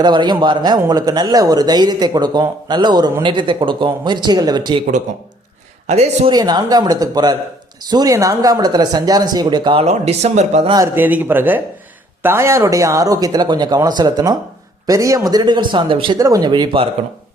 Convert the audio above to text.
வரையும் பாருங்கள், உங்களுக்கு நல்ல ஒரு தைரியத்தை கொடுக்கும், நல்ல ஒரு முன்னேற்றத்தை கொடுக்கும், முயற்சிகளில் வெற்றியை கொடுக்கும். அதே சூரியன் 4ஆம் இடத்துக்கு போகிறார். சூரியன் 4ஆம் இடத்துல சஞ்சாரம் செய்யக்கூடிய காலம் டிசம்பர் 16 தேதிக்கு பிறகு தாயாருடைய ஆரோக்கியத்தில் கொஞ்சம் கவனம் செலுத்தணும். பெரிய முதலீடுகள் சார்ந்த விஷயத்தில் கொஞ்சம் விழிப்பாக இருக்கணும்.